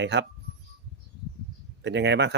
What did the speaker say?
ครับ เป็นยังไงบ้างครับ